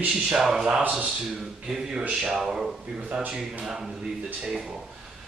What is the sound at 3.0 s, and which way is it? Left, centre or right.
Speech, right.